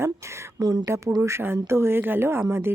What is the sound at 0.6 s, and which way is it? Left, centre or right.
Speech, right.